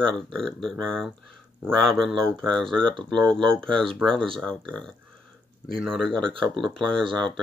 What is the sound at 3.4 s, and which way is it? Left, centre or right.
Speech, right.